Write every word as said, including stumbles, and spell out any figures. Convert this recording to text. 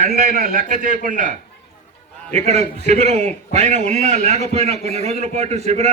ఎండైనా లెక్క చేయకుండా ఇక్కడ శిబిరం పైన ఉన్నా లేకపోయినా కొన్ని రోజుల పాటు శిబిరం.